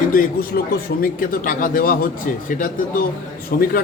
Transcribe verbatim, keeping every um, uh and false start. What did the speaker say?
কিন্তু একুশ লক্ষ শ্রমিককে তো টাকা দেওয়া হচ্ছে, সেটাতে তো শ্রমিকরা।